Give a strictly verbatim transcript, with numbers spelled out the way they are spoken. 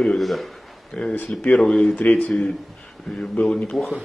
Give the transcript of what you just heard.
Периоде, да. Если первый и третий было неплохо.